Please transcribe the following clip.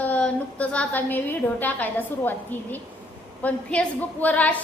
नुकतंच आता मी व्हिडिओ टाकायला सुरुवात केली, पण फेसबुकवर.